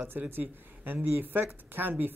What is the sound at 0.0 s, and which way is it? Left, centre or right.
Speech, right.